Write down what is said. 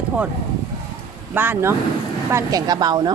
โทษ บ้านเนาะบ้านแก่งกระเบาเนาะ